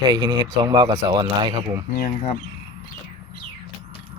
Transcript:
ใช่เห็นเห็ดสองเบากับสะออนไลน์ครับผม เมียนครับ